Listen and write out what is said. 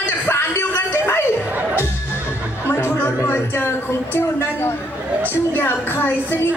จากสารเดียวกันใช่ไหม มัทุรสวาจาของเจ้านั้นช่างหยาบคายซะนี่